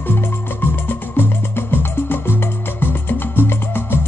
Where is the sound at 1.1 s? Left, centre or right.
Left.